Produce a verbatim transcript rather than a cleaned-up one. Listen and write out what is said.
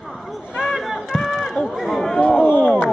Oh.